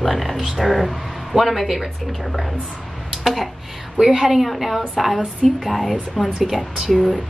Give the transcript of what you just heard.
Laneige. They're one of my favorite skincare brands. Okay, we're heading out now, so I will see you guys once we get to